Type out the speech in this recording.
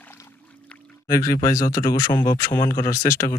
কৃপায় যতটুকু সম্ভব সমান করার চেষ্টা করছি।